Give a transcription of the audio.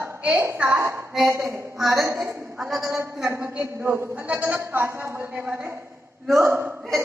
एक साथ रहते हैं। भारत देश में अलग अलग धर्म के लोग, अलग अलग भाषा बोलने वाले लोग रहते।